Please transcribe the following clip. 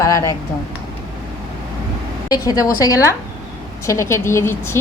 Colour একদম। খেতে বসে গেলাম, ছেলেকে দিয়ে দিচ্ছি।